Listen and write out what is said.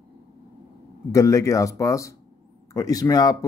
गले के आसपास। और इसमें आप